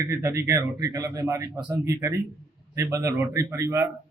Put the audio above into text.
તરીકે રોટરી ક્લબે મારી પસંદગી કરી તે બદલ રોટરી પરિવાર.